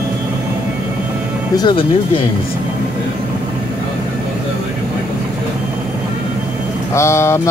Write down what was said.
These are the new games. Yeah. I'm not.